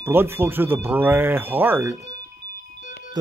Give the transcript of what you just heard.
Blood flow to the heart.